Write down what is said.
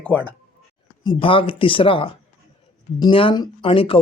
गायकवाड. भाग तिसरा, ज्ञान आणि.